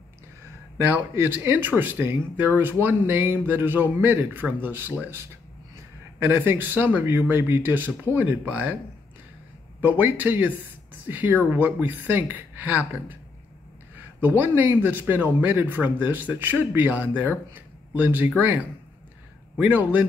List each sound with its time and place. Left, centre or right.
1.1 s speech: right
9.8 s speech: right
19.5 s speech: right